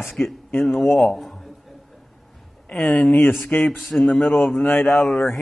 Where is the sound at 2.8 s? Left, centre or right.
Left.